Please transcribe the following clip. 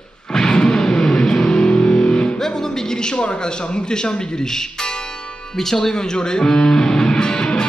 Ve bunun bir girişi var arkadaşlar. Muhteşem bir giriş. Bir çalayım önce orayı.